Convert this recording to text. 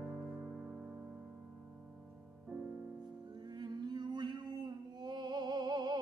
They knew you.